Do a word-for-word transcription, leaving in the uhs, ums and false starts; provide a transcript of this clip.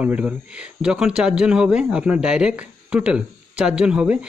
Complete করবে। যখন চারজন হবে আপনার ডাইরেক্ট টোটাল চারজন হবে।